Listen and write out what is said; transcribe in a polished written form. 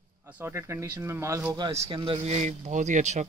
Assorted condition में माल होगा। इसके अंदर भी बहुत ही अच्छा।